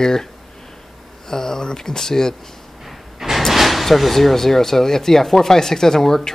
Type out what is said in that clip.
Here. I don't know if you can see it. Starts with 0, 0. So if 4, 5, 6 doesn't work,